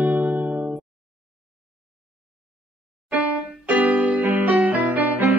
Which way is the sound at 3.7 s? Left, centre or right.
Right.